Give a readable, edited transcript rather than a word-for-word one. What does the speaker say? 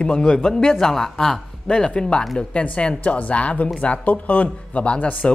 Thì mọi người vẫn biết rằng là đây là phiên bản được Tencent trợ giá với mức giá tốt hơn và bán ra sớm.